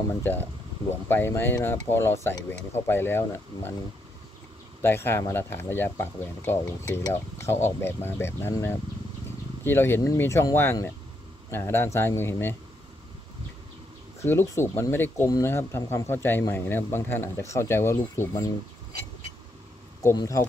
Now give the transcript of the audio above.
มันจะหลวมไปไหมนะครับพอเราใส่แหวนเข้าไปแล้วนะมัน ได้ค่ามาตรฐานระยะปากแหวนก็โอเคแล้วเขาออกแบบมาแบบนั้นนะครับ ที่เราเห็นมันมีช่องว่างเนี่ย ด้านซ้ายมือเห็นไหม คือลูกสูบมันไม่ได้กลมนะครับทำความเข้าใจใหม่นะครับบางท่านอาจจะเข้าใจว่าลูกสูบมัน กลมเท่า